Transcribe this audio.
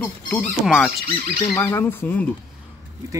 Tudo tomate. E tem mais lá no fundo. E tem